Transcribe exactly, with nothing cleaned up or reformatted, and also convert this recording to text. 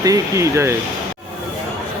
की जय।